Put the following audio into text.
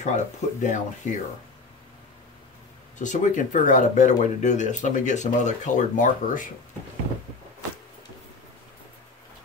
Try to put down here. So we can figure out a better way to do this. Let me get some other colored markers.